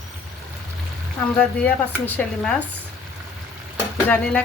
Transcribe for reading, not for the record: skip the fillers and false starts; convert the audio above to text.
আমরা দিয়া পাঁচমিশালি মাছ, জানি না।